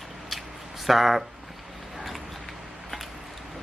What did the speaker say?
Stop.